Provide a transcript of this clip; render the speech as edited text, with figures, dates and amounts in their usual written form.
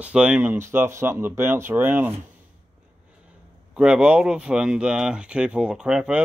Steam and stuff, something to bounce around and grab hold of and keep all the crap out.